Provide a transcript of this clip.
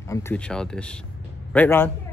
I'm too childish. Right, Ron?